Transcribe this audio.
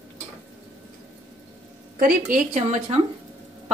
करीब 1 चम्मच हम